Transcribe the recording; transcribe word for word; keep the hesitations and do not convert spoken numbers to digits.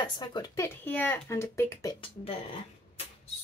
So I've got a bit here and a big bit there.